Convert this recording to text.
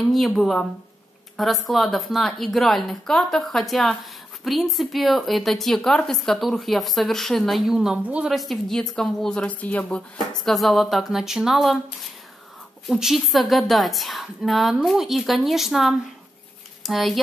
Не было раскладов на игральных картах, хотя, в принципе, это те карты, с которых я в совершенно юном возрасте, в детском возрасте, я бы сказала так, начинала учиться гадать. Ну и, конечно, я